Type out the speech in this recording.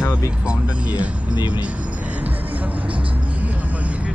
Have a big fountain here in the evening.